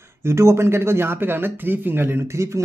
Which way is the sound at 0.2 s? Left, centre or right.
Right.